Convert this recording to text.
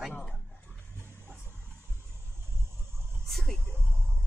ないんだ。すぐ行くよ。